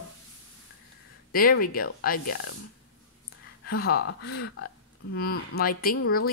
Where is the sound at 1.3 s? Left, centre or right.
Left.